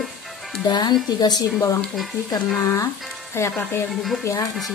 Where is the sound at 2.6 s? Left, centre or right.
Left.